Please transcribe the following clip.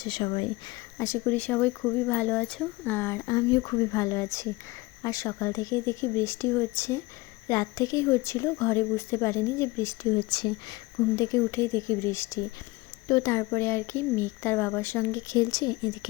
সবাই? আশা করি সবাই খুবই ভালো আছো, আর আমিও খুবই ভালো আছি। আর সকাল থেকেই দেখি বৃষ্টি হচ্ছে, রাত থেকেই হচ্ছিল, ঘরে বুঝতে পারিনি যে বৃষ্টি হচ্ছে, ঘুম থেকে উঠেই দেখি বৃষ্টি। তো তারপরে আর কি মেঘ তার বাবার সঙ্গে খেলছে, এদিকে।